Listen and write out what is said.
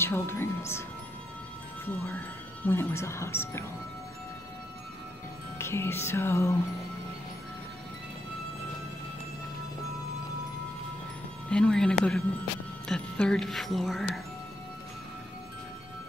Children's floor when it was a hospital. Okay, so then we're going to go to the third floor.